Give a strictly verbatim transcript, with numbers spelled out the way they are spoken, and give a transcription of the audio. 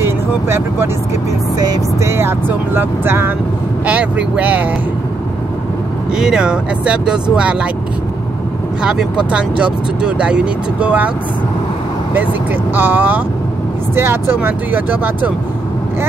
Hope everybody's keeping safe. Stay at home, lockdown everywhere. You know, except those who are like have important jobs to do that you need to go out, basically, or you stay at home and do your job at home.